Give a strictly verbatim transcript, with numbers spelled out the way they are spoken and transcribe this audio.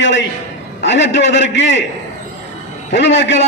அகற்றுவதற்கு பொதுமக்கள்.